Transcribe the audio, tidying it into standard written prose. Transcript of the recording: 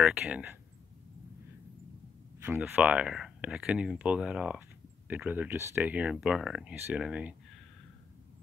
American from the fire, and I couldn't even pull that off. They'd rather just stay here and burn, you see what I mean?